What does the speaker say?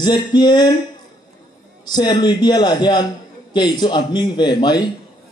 ZPM Serlui bialah hian kei chu a hming ve mai.